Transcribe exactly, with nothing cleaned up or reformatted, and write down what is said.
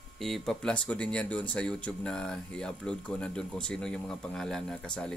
Ipa-plus ko din yan doon sa YouTube na i-upload ko na doon kung sino yung mga pangalan na kasali.